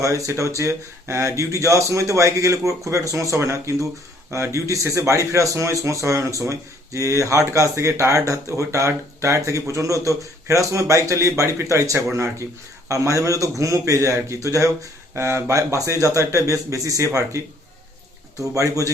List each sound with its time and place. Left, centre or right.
0.0 s a man's voice: right